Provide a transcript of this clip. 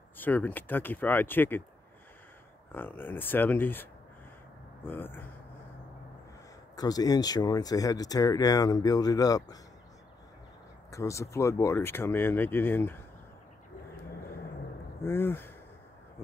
Serving Kentucky Fried Chicken. I don't know, in the 70s. But because of insurance, they had to tear it down and build it up. Because the floodwaters come in, they get in. Well,